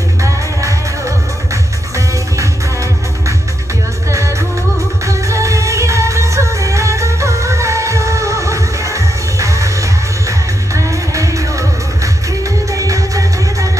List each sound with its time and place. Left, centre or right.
0.2 s music: right
5.0 s music: right